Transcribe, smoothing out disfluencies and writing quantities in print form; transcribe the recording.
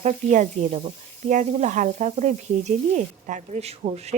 তারপর পেঁয়াজ দিয়ে দেবো। পেঁয়াজগুলো হালকা করে ভেজে নিয়ে তারপরে সর্ষে।